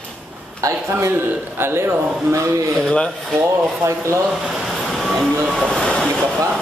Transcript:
I come in a little, maybe 4 or 5 o'clock, and your papa.